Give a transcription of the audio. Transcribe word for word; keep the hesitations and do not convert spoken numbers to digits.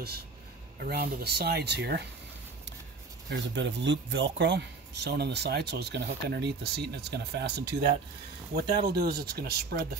Around to the sides here, there's a bit of loop Velcro sewn on the side, so it's gonna hook underneath the seat and it's gonna fasten to that. What that'll do is it's gonna spread the